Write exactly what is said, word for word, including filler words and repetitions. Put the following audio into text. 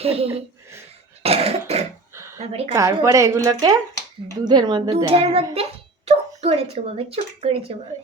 তারপরে তারপরে এগুলোকে দুধের মধ্যে দেওয়া দুধের মধ্যে চুপ করে চোবাবে, চুপ করে চোবাবে।